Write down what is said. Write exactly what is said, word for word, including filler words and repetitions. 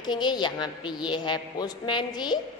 देखेंगे यहाँ पे ये है पोस्टमैन जी।